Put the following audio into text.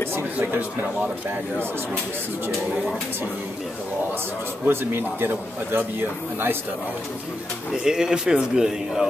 It seems like there's been a lot of bad news this week with CJ and T, the loss. What does it mean to get a W, a nice W? It feels good, you know.